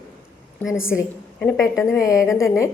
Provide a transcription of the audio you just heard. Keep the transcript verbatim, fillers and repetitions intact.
മനസ്സിൽ. അങ്ങനെ പെട്ടെന്ന് വേഗം തന്നെ.